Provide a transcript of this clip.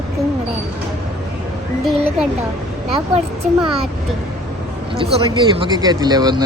ഇങ്ങടെ ഇതിൽ കണ്ടോ, ഞാൻ കുറച്ച് മാറ്റി. ഇത് കുറെ ഗെയിമൊക്കെ കേറ്റില്ലേ വന്ന്.